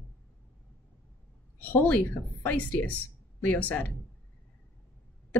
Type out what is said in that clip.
Holy Hephaestus, Leo said. The